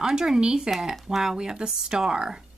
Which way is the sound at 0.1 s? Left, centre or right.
Centre.